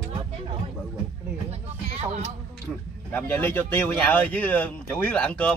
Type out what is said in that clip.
Làm vài ly cho tiêu cả nhà ơi, chứ chủ yếu là ăn cơm.